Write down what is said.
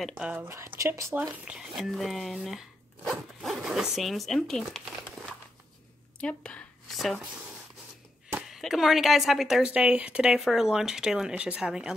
Bit of chips left, and then this seems empty. Yep. So good morning, guys. Happy Thursday. Today for lunch, Jayln is just having a